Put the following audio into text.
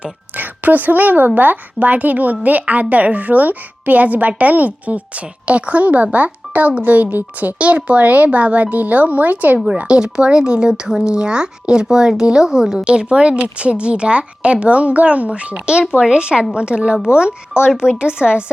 প্রথমেই বাবা বাটির মধ্যে আদা, রসুন, পেঁয়াজ বাটা নিচ্ছে। এখন বাবা টক দই দিচ্ছে। এরপরে বাবা দিল মরিচের গুঁড়া, এরপরে দিল ধনিয়া, এরপরে দিল হলুদ, এরপরে দিচ্ছে জিরা এবং গরম মশলা, এরপরে স্বাদ মতো লবণ, অল্প একটু সয়া।